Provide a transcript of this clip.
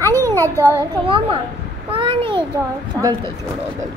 أنا نه جوړ کړم ماما، ماما نه جوړ کړم. دلته جوړو، دلته.